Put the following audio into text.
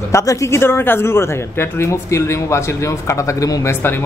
আপনার কি কি ধরনের কাজগুলো করে থাকেন? ট্যাটু রিমুভ, তিল রিমুভ, আঁচিল রিমুভ, কাটাদাগ রিমুভ, মেস্তা রিমুভ।